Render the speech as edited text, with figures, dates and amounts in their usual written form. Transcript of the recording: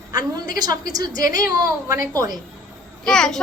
আর মন থেকে সবকিছু জেনেই ও মানে করে। হ্যাঁ।